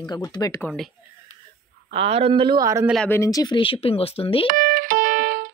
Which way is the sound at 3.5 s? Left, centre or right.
Left.